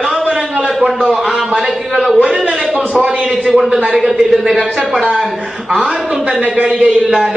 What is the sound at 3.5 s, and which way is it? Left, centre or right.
A man's voice, centre.